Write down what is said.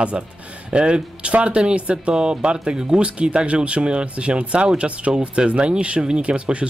Hazard. Czwarte miejsce to Bartek Głuski, także utrzymujący się cały czas w czołówce z najniższym wynikiem spośród